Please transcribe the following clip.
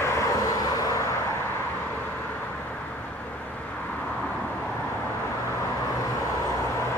(no speech)